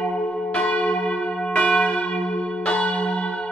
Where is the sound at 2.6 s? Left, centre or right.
Left.